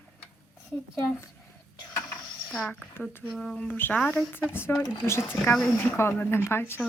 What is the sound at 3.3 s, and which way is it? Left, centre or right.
Speech, centre.